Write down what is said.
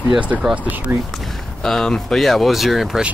Fiesta across the street. But yeah, what was your impression?